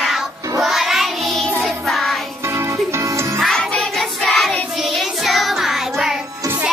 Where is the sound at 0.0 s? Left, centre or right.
Centre.